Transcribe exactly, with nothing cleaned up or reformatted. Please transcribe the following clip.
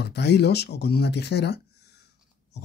Cortahilos o con una tijera.